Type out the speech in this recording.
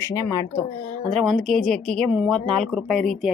ಮಾಡ್ತು. ಅಂದರೆ 1 ಕೆಜಿ ಅಕ್ಕಿಗೆ 34 ರೂಪಾಯಿ ರೀತಿಯಾಗಿ.